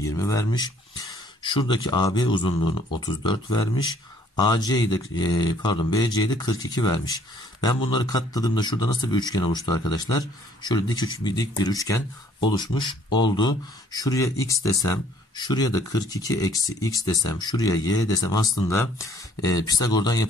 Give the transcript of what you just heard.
20 vermiş. Şuradaki AB uzunluğunu 34 vermiş. AC'yi de pardon BC'yi de 42 vermiş. Ben bunları katladığımda şurada nasıl bir üçgen oluştu arkadaşlar? Şöyle dik bir üçgen oluşmuş oldu. Şuraya x desem, şuraya da 42 eksi x desem, şuraya y desem aslında Pisagor'dan